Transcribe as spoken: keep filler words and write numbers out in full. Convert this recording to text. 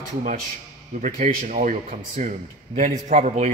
Too much lubrication oil consumed. Then it's probably.